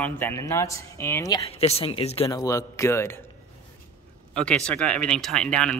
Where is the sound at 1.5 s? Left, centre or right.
Left.